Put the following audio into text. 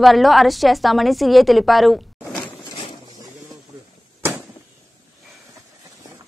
త్వరలో అరెస్ట్ చేస్తామని సీఐ తెలిపారు.